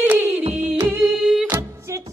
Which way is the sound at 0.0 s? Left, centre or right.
Right.